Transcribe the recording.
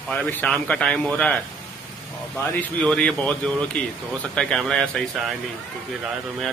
और अभी शाम का टाइम हो रहा है और बारिश भी हो रही है बहुत ज़ोरों की, तो हो सकता है कैमरा यार सही से आए नहीं, क्योंकि रात में यार।